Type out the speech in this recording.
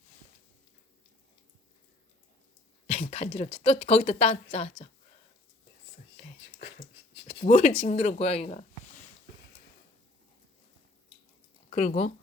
간지럽지. 또 거기 또 따, 짜, 짜. 됐어. 뭘 징그러 고양이가. 그리고.